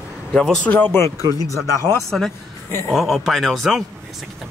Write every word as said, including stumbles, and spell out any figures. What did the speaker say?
Já vou sujar o banco, que eu vim da roça, né? Ó, ó o painelzão. Esse aqui.